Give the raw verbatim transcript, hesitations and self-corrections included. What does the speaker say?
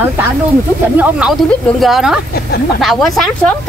Trời, đưa mình xuống tỉnh ông nội tôi biết đường giờ nữa. Bắt đầu quá sáng sớm.